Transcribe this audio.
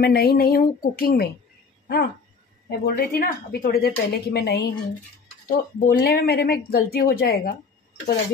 मैं नई नई हूँ कुकिंग में। हाँ, मैं बोल रही थी ना अभी थोड़ी देर पहले कि मैं नई हूँ, तो बोलने में मेरे में गलती हो जाएगा, पर अभी।